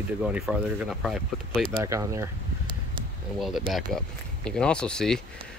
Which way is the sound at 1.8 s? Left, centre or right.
Centre.